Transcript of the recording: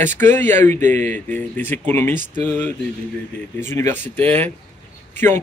Est-ce qu'il y a eu des économistes, des universitaires qui ont